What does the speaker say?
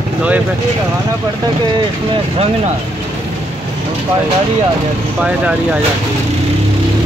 लोहे पे? लगाना पड़ता है कि इसमें जंग ना आए और पायदारी आ जाती है। पायदारी आ जाती है।